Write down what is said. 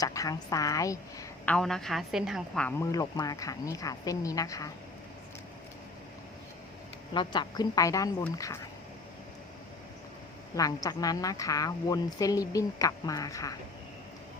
จากทางซ้าย เอานะคะ เส้นทางขวามือหลบมาค่ะ นี่ค่ะ เส้นนี้นะคะ เราจับขึ้นไปด้านบนค่ะ หลังจากนั้นนะคะ วนเส้นริบบิ้นกลับมาค่ะ